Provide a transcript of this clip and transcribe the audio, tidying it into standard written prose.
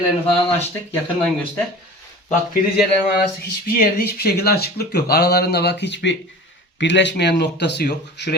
Falan açtık. Yakından göster. Bak, priz yerlerini falan açtık. Hiçbir yerde hiçbir şekilde açıklık yok. Aralarında bak hiçbir birleşmeyen noktası yok. Şuraya.